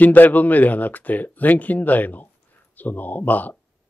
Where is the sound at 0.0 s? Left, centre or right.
Left.